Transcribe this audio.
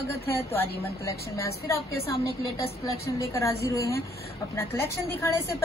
स्वागत है। तो आर्यमन कलेक्शन में आज फिर आपके सामने एक लेटेस्ट कलेक्शन लेकर हाजिर हुए हैं। अपना कलेक्शन दिखाने से।